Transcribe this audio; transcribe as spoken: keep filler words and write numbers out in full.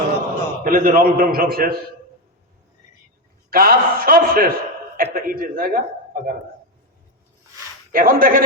তাহলে যে রং টং সব শেষ, কাজ সব শেষ, একটা ইটের জায়গা ফাঁকা রাখা। এখন দেখেন।